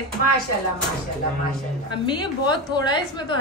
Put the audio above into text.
माशाल्लाह माशाल्लाह माशाल्लाह। अम्मी ये बहुत थोड़ा है इसमें तो।